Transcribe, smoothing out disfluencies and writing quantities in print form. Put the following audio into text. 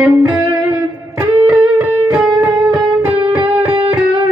(no speech)